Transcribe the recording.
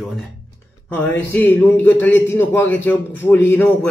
Oh, sì, l'unico tagliettino qua che c'è un bufolino.